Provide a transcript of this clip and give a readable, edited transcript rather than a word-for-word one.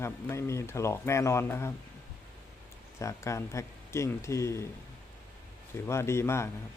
ครับไม่มีถลอกแน่นอนนะครับ จากการ packing ที่ ถือว่าดีมากนะครับ